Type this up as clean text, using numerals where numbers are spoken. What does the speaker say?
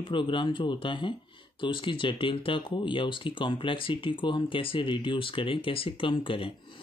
Programme जो होता है तो उसकी जटिलता को या उसकी कॉम्प्लेक्सिटी को हम कैसे रिड्यूस करें, कैसे कम करें।